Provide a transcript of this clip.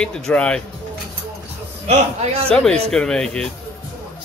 To dry. Somebody's gonna make it.